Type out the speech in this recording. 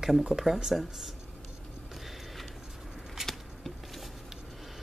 Chemical process.